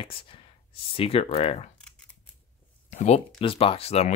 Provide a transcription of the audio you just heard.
Secret Rare. Whoop, this box then.